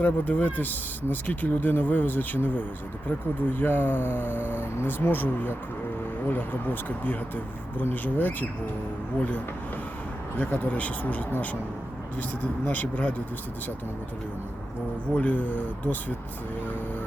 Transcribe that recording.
Треба дивитись, наскільки людина вивезе чи не вивезе. До прикладу, я не зможу, як Оля Грабовська, бігати в бронежилеті, бо в Олі, яка, до речі, служить нашій бригаді в 210-му батальйоні, бо в Олі досвід.